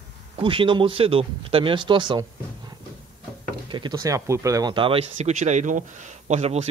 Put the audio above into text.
Curtindo o amortecedor, que tá a mesma situação. Que aqui tô sem apoio para levantar, mas assim que eu tirar ele, vou mostrar pra vocês.